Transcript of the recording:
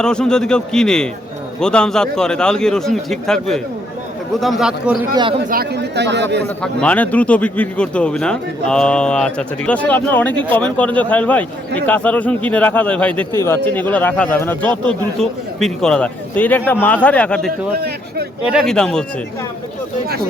রসুন যদি কেউ কিনে গোদামজাত করে তাহলে কি রসুন ঠিক থাকবে? গুদাম জাত করবি কি, এখন যা কিনবি তাই নিয়ে বেচ। মানে দ্রুত বিক্রি করতে হবে না? ও, আচ্ছা আচ্ছা, ঠিক। দর্শক, আপনারা অনেকেই কমেন্ট করেন যে খাইল ভাই, এই কাঁচা রসুন কিনে রাখা যায়? ভাই দেখতেই পাচ্ছেন এগুলো রাখা যাবে না, যত দ্রুত বিক্রি করা যায়। তো এটা একটা মাঝারি আকার দেখতে পাচ্ছি, এটা কি দাম বলছে?